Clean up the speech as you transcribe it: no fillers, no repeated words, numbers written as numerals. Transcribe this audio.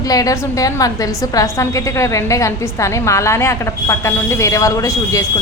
Gliders ఉంటాయని మాకు తెలుసు. ప్రస్తుతానికైతే ఇక్కడ రెండే కనిపిస్తాయి. మాలానే అక్కడ పక్క నుండి వేరే వాళ్ళు కూడా షూట్ చేసుకుంటారు.